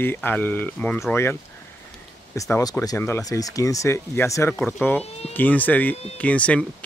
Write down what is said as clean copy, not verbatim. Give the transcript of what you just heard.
Al Mount Royal. Estaba oscureciendo a las 6:15. Ya se recortó 15, 15,